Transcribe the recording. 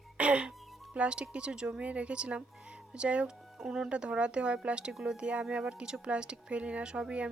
Plastic কিছু জমিয়ে রেখেছিলাম। যাই হোক, উনুনটা ধরাতে হয় প্লাস্টিকগুলো দিয়ে। আমি আবার কিছু প্লাস্টিক ফেলি না, সবই আমি।